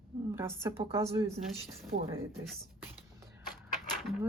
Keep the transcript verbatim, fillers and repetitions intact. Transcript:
Раз це показують, значить, впораєтесь. Ну.